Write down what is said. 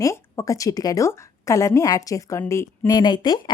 ఒక చిటికెడు కలర్ని యాడ్ చేసుకోండి. నేనైతే